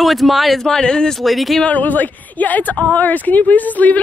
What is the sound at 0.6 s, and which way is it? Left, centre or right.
Speech, centre.